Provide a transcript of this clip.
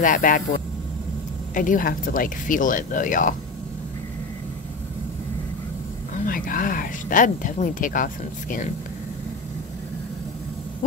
That bad boy. I do have to like feel it though, y'all. Oh my gosh, that'd definitely take off some skin.